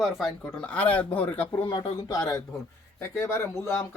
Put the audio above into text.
Fine cotton, 2.5 হাত বহরের কাপড়, ওড়নাটাও কিন্তু 2.5 হাত বহর, একেবারে মুলাম।